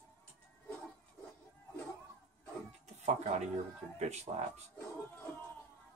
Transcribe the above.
Get the fuck out of here with your bitch slaps.